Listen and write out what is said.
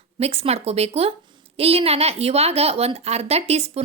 Mix ಮಾಡ್ಕೋಬೇಕು. ಇಲ್ಲಿ ನಾನು ಇವಾಗ ಒಂದು ಅರ್ಧ ಟೀ ಸ್ಪೂನ್.